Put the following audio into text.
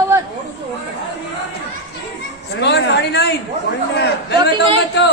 Score 49. 49.